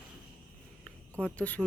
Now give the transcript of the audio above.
কত সুন্দর।